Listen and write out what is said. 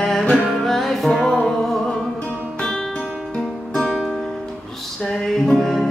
I fall, you say.